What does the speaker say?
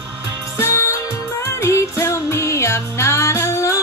Somebody tell me I'm not alone.